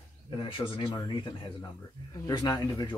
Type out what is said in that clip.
And then it shows the name underneath it and has a number. There's not individual.